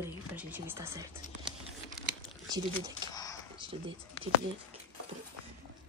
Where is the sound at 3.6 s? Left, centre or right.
Centre.